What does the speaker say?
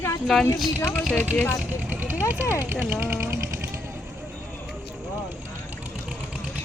Lunch ছেড়ে দিয়েছি। ঠিক আছে। চলো।